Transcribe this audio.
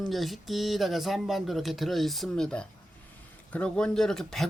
이제 희끼하게 쌈반도 이렇게 들어 있습니다. 그리고 이제 이렇게.